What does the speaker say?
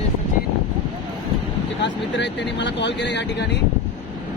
सचिन जे खास मित्र आहेत, त्यांनी मला कॉल केला या ठिकाणी.